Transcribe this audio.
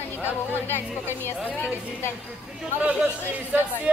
Никого, вон, глянь, сколько места. Чуть-чуть разошлись, все.